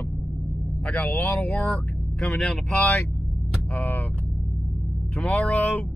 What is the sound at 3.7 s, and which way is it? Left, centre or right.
Vehicle, left.